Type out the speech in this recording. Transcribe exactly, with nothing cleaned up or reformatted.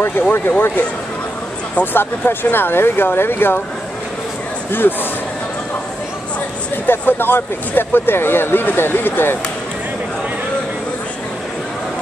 Work it, work it, work it. Don't stop your pressure now. There we go, there we go. Yes. Keep that foot in the armpit. Keep that foot there. Yeah, leave it there, leave it there.